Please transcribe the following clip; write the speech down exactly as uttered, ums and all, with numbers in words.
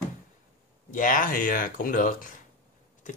Giá thì cũng được.